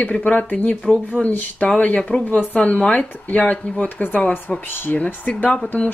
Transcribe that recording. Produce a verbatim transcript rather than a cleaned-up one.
Препараты не пробовала, не читала. Я пробовала Sunmite, я от него отказалась вообще навсегда, потому